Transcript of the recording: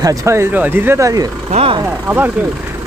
জয় east Bengal. জিতবে তো আজকে? হ্যাঁ, আবার কি?